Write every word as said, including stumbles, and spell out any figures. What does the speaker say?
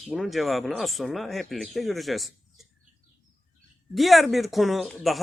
Bunun cevabını az sonra hep birlikte göreceğiz. Diğer bir konu daha.